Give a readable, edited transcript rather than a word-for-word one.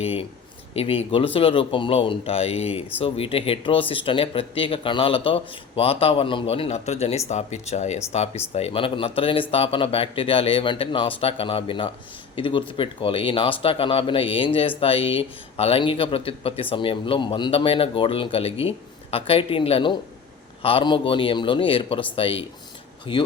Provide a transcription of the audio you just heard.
ఇవి గొలుసుల రూపంలో ఉంటాయి. సో వీటి హెట్రోసిస్ట్ అనే ప్రత్యేక కణాలతో వాతావరణంలోని నత్రజని స్థాపిస్తాయి. మనకు నత్రజని స్థాపన బ్యాక్టీరియాలు ఏవంటే నాస్టాక్ అనాబినా. ఇది గుర్తుపెట్టుకోవాలి. ఈ నాస్టాక్ అనాబినా ఏం చేస్తాయి? అలైంగిక ప్రత్యుత్పత్తి సమయంలో మందమైన గోడలను కలిగి అకైటిన్లను హార్మోగోనియంలోను ఏర్పరుస్తాయి.